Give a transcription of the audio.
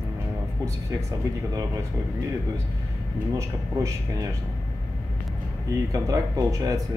В курсе всех событий, которые происходят в мире, то есть немножко проще, конечно. И контракт получается.